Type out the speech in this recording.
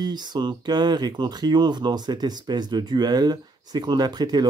Son cœur et qu'on triomphe dans cette espèce de duel, c'est qu'on a prêté.